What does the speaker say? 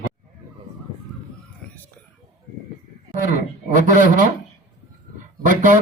వజ్రాసనం.